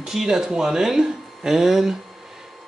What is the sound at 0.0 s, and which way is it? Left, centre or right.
Speech, centre.